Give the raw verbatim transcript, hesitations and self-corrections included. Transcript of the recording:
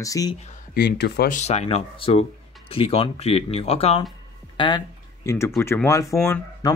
See, you need to first sign up. So click on create new account and you need to put your mobile phone number.